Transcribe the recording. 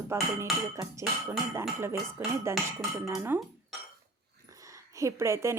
కరివేపాకు నీట్గా కట్ చేసుకొని దాంట్లో వేసుకొని దంచుకుంటున్నాను. ఇప్పుడైతే.